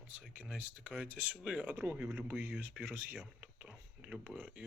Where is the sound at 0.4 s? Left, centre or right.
Centre.